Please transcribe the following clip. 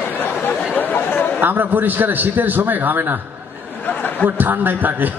আমরা পরিষ্কার, শীতের সময় ঘামে না, ও ঠান্ডায় থাকে।